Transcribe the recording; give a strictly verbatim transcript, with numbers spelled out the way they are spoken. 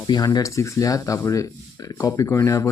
Copy hundred six layer, তারপরে copy করে নেওয়ার পর।